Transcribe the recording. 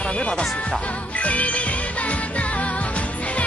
사랑을 받았습니다.